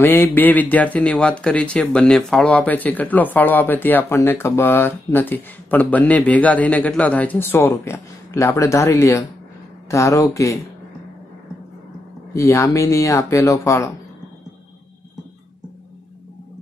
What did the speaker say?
હવે બે વિદ્યાર્થીની વાત કરી છે, બંને ફાળો આપે છે. કેટલો ફાળો આપે તે આપણને ખબર નથી, પણ બંને ભેગા થઈને કેટલા થાય છે? 100 રૂપિયા. એટલે આપણે ધારી લઈએ, ધારો કે યામિનીએ આપેલો ફાળો.